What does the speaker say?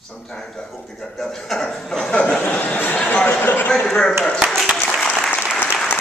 Sometimes I hope they got better. All right, thank you very much.